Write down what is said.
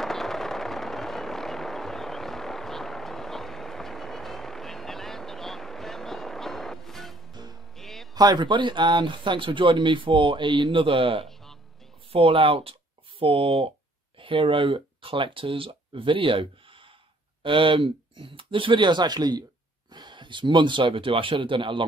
Hi everybody, and thanks for joining me for another Fallout 4 Hero Collectors video. This video is actually, it's months overdue. I should have done it a long